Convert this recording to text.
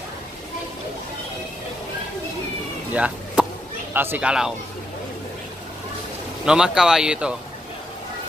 Ya. Así calao. No más caballito.